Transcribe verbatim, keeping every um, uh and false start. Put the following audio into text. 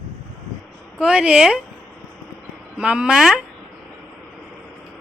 কই রে মাম্মা?